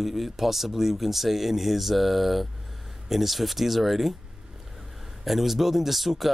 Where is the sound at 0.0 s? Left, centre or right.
Centre.